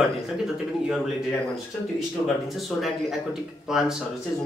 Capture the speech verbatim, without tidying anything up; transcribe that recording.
गरिदिन्छ कि जति पनि एयर उसले डिराइभ गर्न सक्छ त्यो स्टोर गरिदिन्छ, सो that यो एक्वाटिक प्लान्ट्सहरू चाहिँ जुन।